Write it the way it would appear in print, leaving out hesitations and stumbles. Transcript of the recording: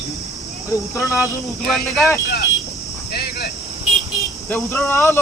अरे उतर ना, अजून उतरू नाही काय ते? उतर ना.